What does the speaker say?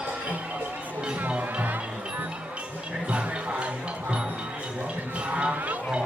คุณทรธานี เป็นสัตว์ในป่าหิมพานต์มีหัวเป็นช้างคอ